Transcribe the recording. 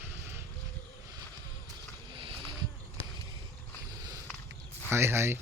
Hi hi.